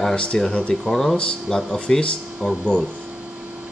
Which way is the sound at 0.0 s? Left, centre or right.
Centre.